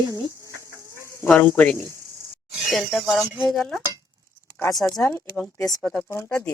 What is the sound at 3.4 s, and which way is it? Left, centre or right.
Cutlery, centre.